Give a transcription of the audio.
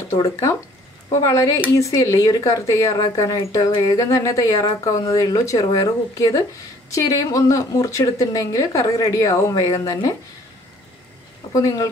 കൊടുക്കാം. അപ്പോൾ വളരെ ഈസി അല്ലേ ഈ ഒരു കറി തയ്യാറാക്കാനായിട്ട്? വേഗം തന്നെ തയ്യാറാക്കാവുന്നതേ ഉള്ളൂ. ചെറുപയർ കുക്ക് ചെയ്ത് ചീരയും ഒന്ന് മുറിച്ചെടുത്തിട്ടുണ്ടെങ്കിൽ കറി റെഡിയാവും വേഗം തന്നെ. അപ്പോൾ നിങ്ങൾ